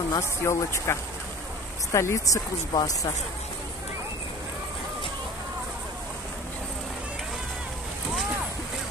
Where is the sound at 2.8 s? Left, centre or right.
Left.